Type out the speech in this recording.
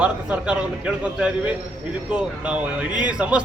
ಭಾರತ ಸರ್ಕಾರವನ್ನು ಕೇಳ್ಕೊತಾ ಇದ್ದೀವಿ. ಇದಕ್ಕೂ ನಾವು ಇಡೀ ಸಮಸ್ತ.